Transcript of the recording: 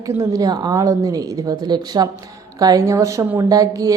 ക്കുന്നതിന് ആളൊന്നിന് 20 ലക്ഷം. കഴിഞ്ഞ വർഷം ഉണ്ടാക്കിയ.